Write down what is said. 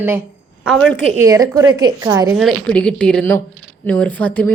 തന്നെ അവൾക്ക് ഏറെക്കുറെയൊക്കെ കാര്യങ്ങൾ പിടികിട്ടിയിരുന്നു. നൂർ ഫാത്തിമ.